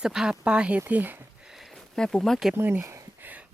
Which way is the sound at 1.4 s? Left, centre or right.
Centre.